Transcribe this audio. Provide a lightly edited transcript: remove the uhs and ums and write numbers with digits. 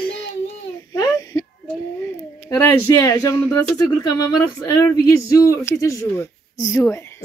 راه جاع، جا من المدرسة تيقول لك ماما راه أنا فيا الجوع. وشي الجوع. الجوع.